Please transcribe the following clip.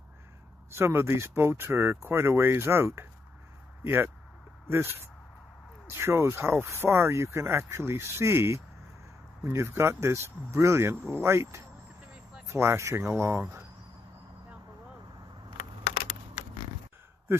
Some of these boats are quite a ways out, yet this shows how far you can actually see when you've got this brilliant light flashing along. This